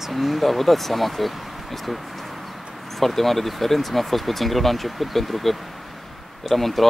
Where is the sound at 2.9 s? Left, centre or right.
Centre.